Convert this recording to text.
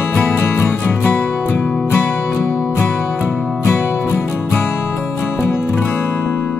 (no speech)